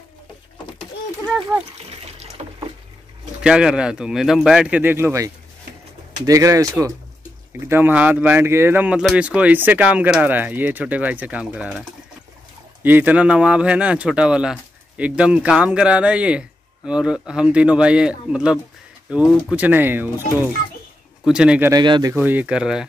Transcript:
क्या कर रहा है तुम? एकदम बैठ के देख लो भाई, देख रहे हैं इसको, एकदम हाथ बैठ के एकदम, मतलब इसको इससे काम करा रहा है, ये छोटे भाई से काम करा रहा है। ये इतना नवाब है ना छोटा वाला, एकदम काम करा रहा है ये। और हम तीनों भाई मतलब वो कुछ नहीं, उसको कुछ नहीं करेगा। देखो ये कर रहा है।